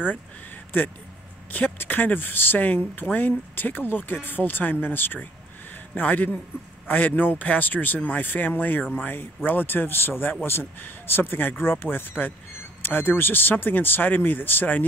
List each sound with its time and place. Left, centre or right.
1.8 s speech: left